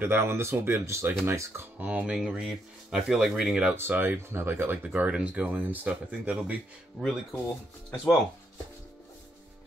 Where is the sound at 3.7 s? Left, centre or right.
Right.